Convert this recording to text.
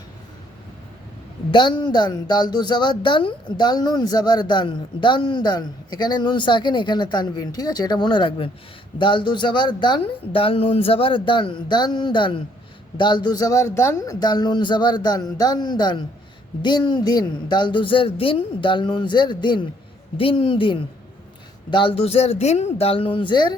দান দান, দাল দু জবর দান, দাল নুন জবর দান, দান দান। এখানে নুন সাকিন, এখানে তানবিন, ঠিক আছে, এটা মনে রাখবেন। দাল দু জবর দান, দাল নুন জবর দান, দান দান। দাল দু জবর দান, দাল নুন জবর দান, দান দান। দিন দিন, দাল দুজের দিন, দাল নুন জের দিন, দিন দিন। দাল দুজের দিন, দাল নুন জের।